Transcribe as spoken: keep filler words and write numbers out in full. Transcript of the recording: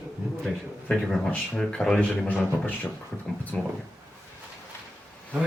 Thank you. Thank you very much. Karol, jeżeli możemy poprosić o krótką podsumowanie.